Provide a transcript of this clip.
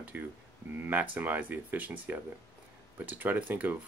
To maximize the efficiency of it. But to try to think of